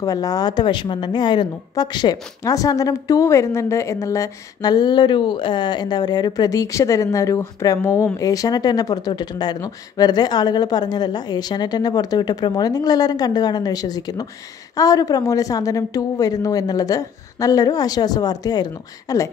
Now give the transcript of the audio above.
വല്ലാത്ത വിഷമം തന്നെയായിരുന്നു. പക്ഷേ ആ സാന്ത്വനം 2 വരുന്നുണ്ട് എന്നുള്ള നല്ലൊരു എന്താ പറയുക, ഒരു പ്രതീക്ഷ തരുന്ന ഒരു പ്രമോവും ഏഷ്യാനെറ്റ് തന്നെ പുറത്തുവിട്ടിട്ടുണ്ടായിരുന്നു. വെറുതെ ആളുകൾ പറഞ്ഞതല്ല, ഏഷ്യാനെറ്റ് തന്നെ പുറത്തുവിട്ട പ്രമോയിൽ നിങ്ങളെല്ലാവരും കണ്ടു കാണുമെന്ന് വിശ്വസിക്കുന്നു. ആ ഒരു പ്രമോയിൽ സാന്ത്വനം 2 വരുന്നു എന്നുള്ളത് നല്ലൊരു ആശ്വാസ വാർത്തയായിരുന്നു അല്ലേ?